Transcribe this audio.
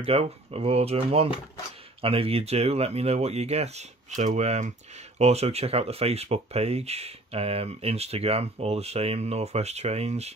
A go of ordering one, and if you do, let me know what you get. So also check out the Facebook page, Instagram, all the same, Northwest Trains.